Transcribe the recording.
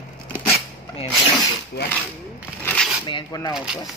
ไม่งั้นก็ไม่สดตัว ไม่งั้นก็เน่าตัว